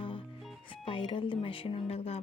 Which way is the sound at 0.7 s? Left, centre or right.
Centre.